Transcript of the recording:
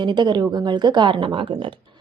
ജനിതക രോഗങ്ങൾക്ക് കാരണമാകുന്നത്.